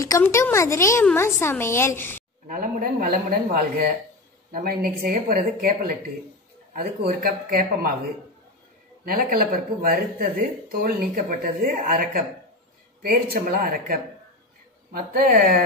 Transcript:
Welcome to Madurai அம்மா சமையல். நலமுடன் வளமுடன் வாழ்க. நம்ம இன்னைக்கு செய்ய போகிறது கேப்பலட்டு. அதுக்கு ஒரு கப் கேப்ப மாவு, நிலக்கடலைப்பருப்பு வறுத்தது தோல் நீக்கப்பட்டது அரை கப், பேரிச்சம்பழம் அரை கப், மற்ற.